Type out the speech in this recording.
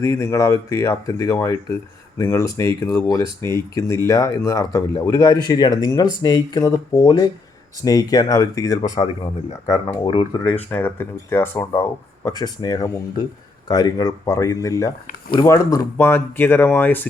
നിങ്ങൾ ആ വ്യക്തിയെ ആത്യന്തികമായിട്ട് നിങ്ങൾ സ്നേഹിക്കുന്നത് പോലെ സ്നേഹിക്കുന്നില്ല എന്ന് അർത്ഥമില്ല. ഒരു കാര്യം ശരിയാണ്, നിങ്ങൾ സ്നേഹിക്കുന്നത് പോലെ സ്നേഹിക്കാൻ ആ വ്യക്തിക്ക് ചിലപ്പോൾ സാധിക്കണമെന്നില്ല. കാരണം ഓരോരുത്തരുടെയും സ്നേഹത്തിന് വ്യത്യാസം ഉണ്ടാവും. പക്ഷേ സ്നേഹമുണ്ട്, കാര്യങ്ങൾ പറയുന്നില്ല. ഒരുപാട് നിർഭാഗ്യകരമായ.